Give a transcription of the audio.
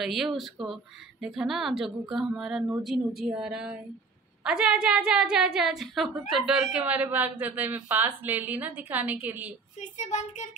ये उसको देखा ना, जग्गू का हमारा नोजी नोजी आ रहा है। आजा आजा आजा आजा आजा आजा। वो तो डर के मारे भाग जाता है। मैं पास ले ली ना दिखाने के लिए। फिर से बंद कर।